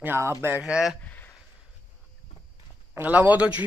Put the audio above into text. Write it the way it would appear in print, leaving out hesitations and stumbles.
Ah, vabbè, cioè, la MotoGP.